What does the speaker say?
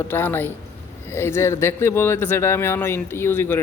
টা নাই। এই যে দেখলেই বোঝা যাইতেছে এটা আমি এখনো ইউজই করি।